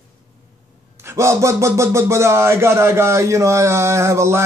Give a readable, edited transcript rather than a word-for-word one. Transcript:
Well, but I got, you know, I have a